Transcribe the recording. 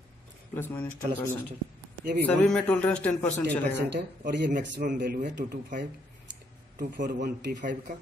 Plus minus 10%। ये भी सभी में टॉलरेंस 10% चलेगा। 10% है। और ये मैक्सिमम वैल्यू है 225 241 P5 का।